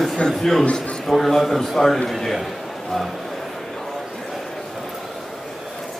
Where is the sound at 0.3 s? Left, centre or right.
Centre.